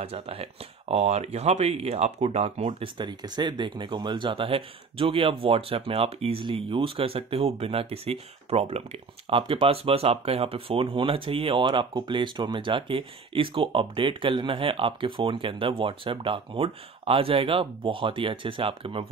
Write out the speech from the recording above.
जाता है। और यहाँ पे ये आपको डार्क मोड इस तरीके से देखने को मिल जाता है, जो कि आप व्हाट्सएप में आप इजीली यूज़ कर सकते हो बिना किसी प्रॉब्लम के। आपके पास बस आपका यहाँ पे फ़ोन होना चाहिए और आपको प्ले स्टोर में जाके इसको अपडेट कर लेना है। आपके फ़ोन के अंदर WhatsApp dark mode आ जाएगा, बहुत ही अच्छे से आपके में।